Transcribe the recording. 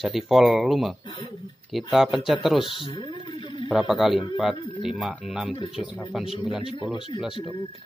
Jadi volume. Kita pencet terus. Berapa kali? 4, 5, 6, 7, 8, 9, 10, 11, 12.